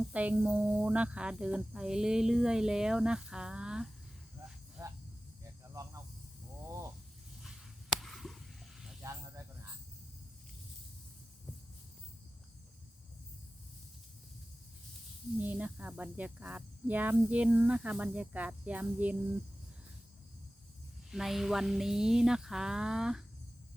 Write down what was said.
แตงโมนะคะ เดินไปเรื่อยๆแล้วนะคะ นี่นะคะ บรรยากาศยามเย็นนะคะ บรรยากาศยามเย็น ในวันนี้นะคะ